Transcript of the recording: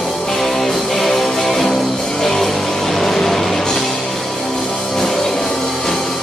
(no speech)